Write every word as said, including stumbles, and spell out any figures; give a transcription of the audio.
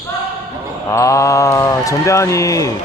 아, 전대환이.